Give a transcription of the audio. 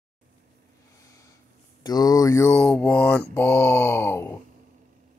Do you want ball?